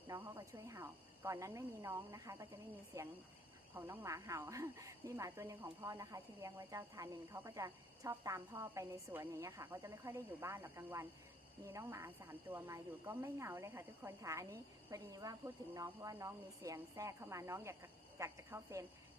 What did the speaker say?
น้องเขาก็ช่วยเห่า ก่อนนั้นไม่มีน้องนะคะ ก็จะไม่มีเสียงของน้องหมาเห่า มีหมาตัวหนึ่งของพ่อนะคะ ที่เลี้ยงไว้เจ้าทานินเขาก็จะชอบตามพ่อไปในสวนอย่างเงี้ยค่ะเขาจะไม่ค่อยได้อยู่บ้านหรอกกลางวัน มีน้องหมาสามตัวมาอยู่ก็ไม่เหงาเลยค่ะ ทุกคนค่ะ อันนี้พอดีว่าพูดถึงน้องเพราะว่าน้องมีเสียงแทรกเข้ามาน้องอยากจะเข้าเฟรม